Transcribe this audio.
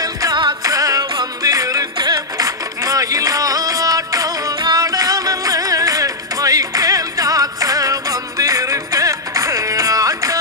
Jackson வந்திருக்க மயிலாட்டம் ஆடணும்னு Michael Jackson வந்திருக்க. ஆட்டம்.